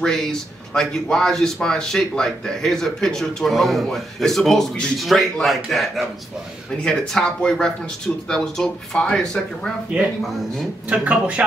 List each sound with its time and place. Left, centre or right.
0.0 s speech: centre
10.9 s speech: centre